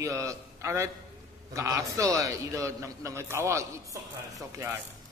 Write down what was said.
伊就按呢共锁的，伊就两个狗仔缩起来。